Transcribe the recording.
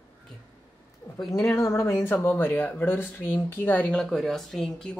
Okay, അപ്പോൾ ഇങ്ങനെയാണ് നമ്മുടെ മെയിൻ സംഭവം വരിക. ഇവിടെ ഒരു സ്ട്രീം കീ കാര്യങ്ങളൊക്കെ വരിക. ആ സ്ട്രീം കീ.